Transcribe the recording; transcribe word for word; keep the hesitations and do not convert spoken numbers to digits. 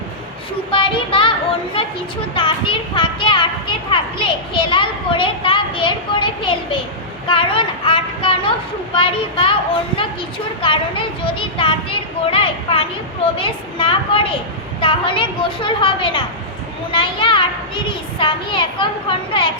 সুপারি বা অন্য কিছু দাঁতের ফাঁকে আটকে থাকলে খেলাল করে তা বের করে ফেলবে, কারণ আটকানো সুপারি বা অন্য কিছুর কারণে যদি দাঁতের গোড়ায় পানি প্রবেশ না করে তাহলে গোসল হবে না। মুনাইয়া আটত্রিশ, সামি একম খণ্ড।